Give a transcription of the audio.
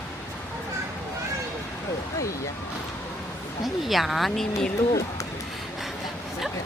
ไอ้ยานี่มีลูก